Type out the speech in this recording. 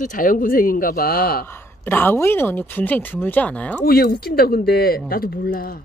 자연군생인가 봐. 라우이는 언니 군생 드물지 않아요? 오, 얘 웃긴다 근데. 나도 몰라.